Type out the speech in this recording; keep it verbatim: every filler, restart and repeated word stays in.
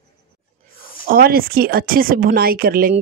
और इसकी अच्छे से भुनाई कर लेंगे।